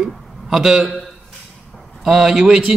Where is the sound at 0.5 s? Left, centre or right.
Centre.